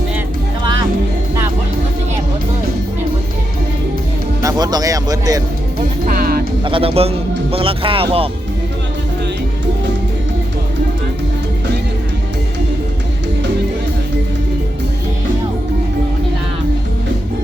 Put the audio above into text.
แม่นแต่ว่าหน้าฝนมันสิแอบเบิดเลยแอบเบิดเลย หน้าฝนต้องแอมเบิดเต้น ฝนมันสาด แล้วก็ต้องเบิ่งหลังคาพร้อม แล้ววันนี้ลา